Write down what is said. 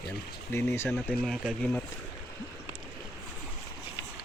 Yan, linisan natin mga kagimat.